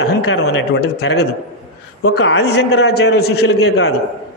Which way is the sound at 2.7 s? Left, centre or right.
Left.